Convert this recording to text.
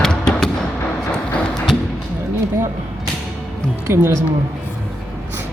Ni tengok. Okey, menyala semua.